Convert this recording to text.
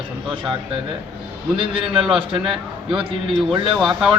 ಸಂತೋಷ ಆಗ್ತಾಯಿದೆ. ಮುಂದಿನ ದಿನಗಳಲ್ಲೂ ಅಷ್ಟೇ, ಇವತ್ತು ಇಲ್ಲಿ ಒಳ್ಳೆಯ ವಾತಾವರಣ.